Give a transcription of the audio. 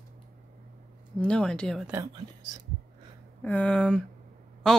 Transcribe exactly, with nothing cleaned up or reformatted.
No idea what that one is. Um, oh,